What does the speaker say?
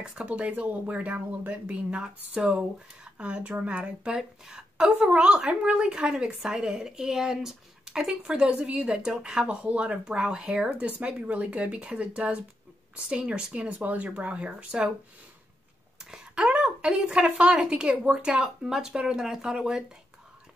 Next couple days it will wear down a little bit and be not so dramatic. But overall, I'm really kind of excited. And I think for those of you that don't have a whole lot of brow hair, this might be really good because it does stain your skin as well as your brow hair. So I don't know. I think it's kind of fun. I think it worked out much better than I thought it would. Thank God.